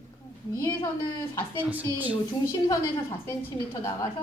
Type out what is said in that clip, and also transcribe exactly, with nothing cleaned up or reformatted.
위에서는 사 센티미터, 요 중심선에서 사 센티미터 나가서.